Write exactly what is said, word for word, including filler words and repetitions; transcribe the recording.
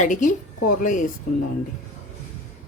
కడిగి కూరలో వేసుకుందామండి.